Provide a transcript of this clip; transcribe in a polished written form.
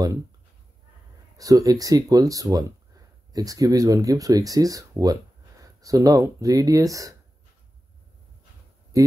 1. So x equals 1. X cube is 1 cube, so x is 1. So now radius